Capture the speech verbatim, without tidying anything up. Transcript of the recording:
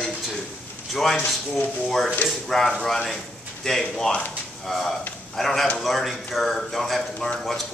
To join the school board, hit the ground running day one. Uh, I don't have a learning curve, don't have to learn what's